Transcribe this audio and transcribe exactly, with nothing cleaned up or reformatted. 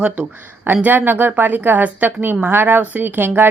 હતું. અંજાર નગરપાલિકા હસ્તકની મહારાવ શ્રી ખેંગાર.